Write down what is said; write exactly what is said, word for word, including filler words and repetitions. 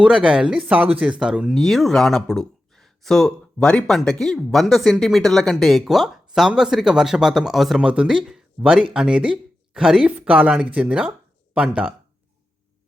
కూరగాయల్ని సాగు చేస్తారు నీరు రానప్పుడు. సో వరి పంటకి వంద సెంటీమీటర్ల కంటే ఎక్కువ సాంవత్సరిక వర్షపాతం అవసరమవుతుంది. వరి అనేది ఖరీఫ్ కాలానికి చెందిన పంట.